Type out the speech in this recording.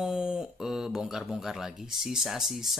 Bongkar-bongkar lagi sisa-sisa.